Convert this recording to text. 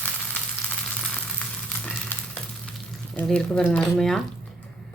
எப்படி இருக்குது பாருங்கள், அருமையாக.